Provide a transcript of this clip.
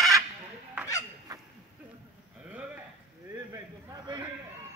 Ei, velho, tô sabendo, velho.